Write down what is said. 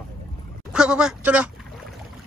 快快快，这里。